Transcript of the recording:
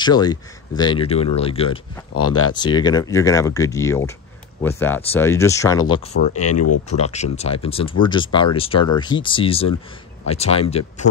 Chili, then you're doing really good on that. So you're gonna have a good yield with that. So you're just trying to look for annual production type. And since we're just about ready to start our heat season, I timed it